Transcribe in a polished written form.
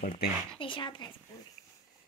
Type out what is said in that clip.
पढ़ते हैं? Nishat high school.